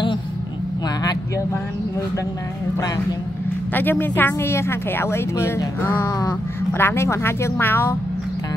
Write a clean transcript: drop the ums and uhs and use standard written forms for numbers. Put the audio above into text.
មកអាចយកបានមើលដឹងដែរប្រាអញ្ចឹង តែយើងមានការងារខាងក្រៅអីធ្វើអូបដានេះគ្រាន់ថាយើងមក។